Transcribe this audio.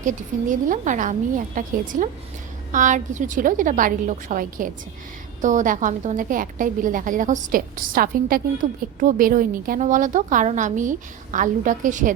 Tiffin দিয়ে দিলাম, আর আমি একটা খেয়েছিলাম, আর কিছু ছিল যেটা বাড়ির লোক সবাই খেয়েছে। তো দেখো আমি তোমাদেরকে একটাই বিলে দেখা যায়, দেখো স্টাফিংটা কিন্তু একটুও বেরোয়নি। কেন বলো তো? কারণ আমি আলুটাকে